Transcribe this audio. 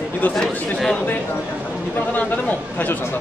誘導してしまうので、一般の方なんかでも対象者にな。